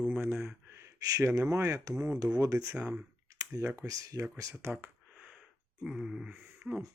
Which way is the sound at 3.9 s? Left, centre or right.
Right.